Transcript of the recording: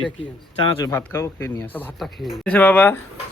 চানাচুর ভাত খাবো, খেয়ে নিয়ে আসছি। ভাতটা খেয়ে বাবা।